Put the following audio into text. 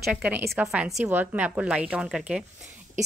Check करें इसका fancy work, मैं आपको लाइट ऑन करके।